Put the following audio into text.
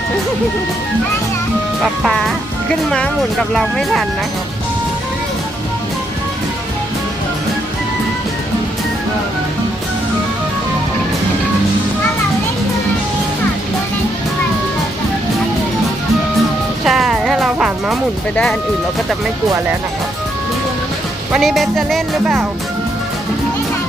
ป๊าป๊าขึ้นม้าหมุนกับเราไม่ทันนะครับ ถ้าเราเล่นเครื่องเล่นนี้ผ่านเครื่องเล่นนี้ไปเราจะ ใช่ ถ้าเราผ่านม้าหมุนไปได้อันอื่นเราก็จะไม่กลัวแล้วนะครับ วันนี้เบนจะเล่นหรือเปล่า